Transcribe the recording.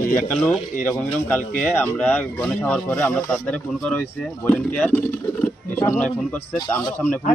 এই একটা লোক এরকম এরকম কালকে আমরা গণেশ হওয়ার পরে আমরা তার দ্বারা ফোন করা হয়েছে, ভলেন্টিয়ার এই সময় ফোন করছে, আমরা সামনে ফোন।